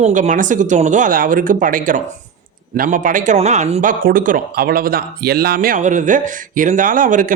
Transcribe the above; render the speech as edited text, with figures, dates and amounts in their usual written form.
உங்கள் மனசுக்கு தோணுதோ அதை அவருக்கு படைக்கிறோம். நம்ம படைக்கிறோன்னா அன்பாக கொடுக்குறோம், அவ்வளவுதான். எல்லாமே அவரது. இருந்தாலும் அவருக்கு.